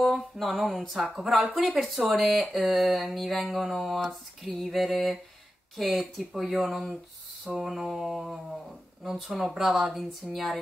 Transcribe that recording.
No, non un sacco, però alcune persone mi vengono a scrivere che tipo io non sono brava ad insegnare.